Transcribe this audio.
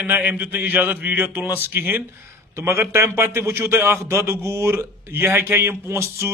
نہ، أمۍ دیُت نہٕ اجازت ویٖڈیو تُلنس کِہیٖنۍ۔ تہٕ مگر تَمہِ پتہٕ تہِ وٕچھِو تُہۍ اکھ دۄدٕ گوٗر، یہِ ہیٚکہِ ہا یِم پونٛسہٕ ژوٗرِ۔